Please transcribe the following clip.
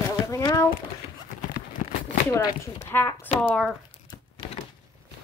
Everything out. Let's see what our two packs are.